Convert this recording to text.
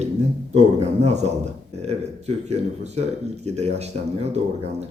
Doğurganlığı azaldı. Evet, Türkiye nüfusu gitgide yaşlanıyor, doğurganlık.